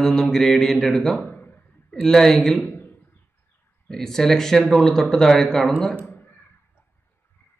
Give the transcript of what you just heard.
നിന്നും ഗ്രേഡിയന്റ് എടുക്കാം. ഇല്ല എങ്കിൽ സെലക്ഷൻ ടൂൾ തൊട്ട് താഴെ കാണുന്ന.